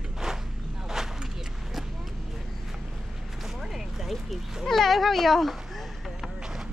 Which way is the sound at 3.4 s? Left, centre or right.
Centre.